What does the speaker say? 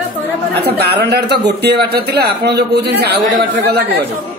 ଆଚ୍ଛା, ବାରଣ୍ଡାରେ ତ ଗୋଟିଏ ବାଟ ଥିଲା, ଆପଣ ଯୋଉ କହୁଛନ୍ତି ସେ ଆଉ ଗୋଟେ ବାଟରେ ଗଲା କୁଆଡେ?